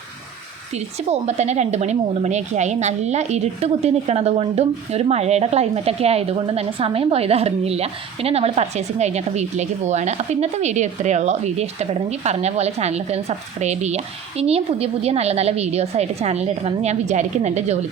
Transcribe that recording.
തിരിച്ച് പോകുമ്പോൾ തന്നെ 2 മണി 3 മണിയൊക്കെ ആയി. നല്ല ഇരുട്ട് കുത്തി നിൽക്കണത് കൊണ്ടും ഒരു മഴയുടെ ക്ലൈമറ്റൊക്കെ ആയതുകൊണ്ടും തന്നെ സമയം പോയത് അറിഞ്ഞില്ല. പിന്നെ നമ്മൾ പർച്ചേസിങ് കഴിഞ്ഞൊക്കെ വീട്ടിലേക്ക് പോവുകയാണ്. അപ്പോൾ ഇന്നത്തെ വീഡിയോ ഇത്രയേ ഉള്ളൂ. വീഡിയോ ഇഷ്ടപ്പെടുന്നെങ്കിൽ പറഞ്ഞ പോലെ ചാനലൊക്കെ ഒന്ന് സബ്സ്ക്രൈബ് ചെയ്യുക. ഇനിയും പുതിയ പുതിയ നല്ല നല്ല വീഡിയോസായിട്ട് ചാനലിൽ ഇടണമെന്ന് ഞാൻ വിചാരിക്കുന്നുണ്ട്. ജോലി.